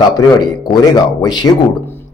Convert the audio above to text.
कापरेवाडी, कोरेगाव व शेगुड.